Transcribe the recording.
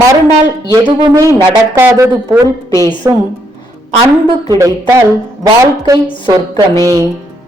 மறுநாள் எதுவுமே நடக்காதது போல் பேசும் அன்பு கிடைத்தால் வாழ்க்கை சொர்க்கமே.